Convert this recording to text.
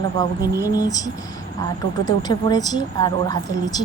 বাবুকে নিয়ে নিয়েছি আর টোটোতে উঠে পড়েছি, আর ওর হাতে লিচি।